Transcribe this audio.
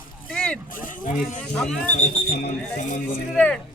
3. आणि यांना परत समान समान. रेड.